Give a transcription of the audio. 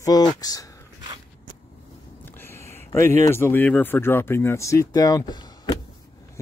Folks. Right here's the lever for dropping that seat down.